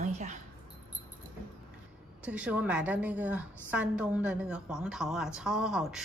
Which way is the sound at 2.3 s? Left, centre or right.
Centre.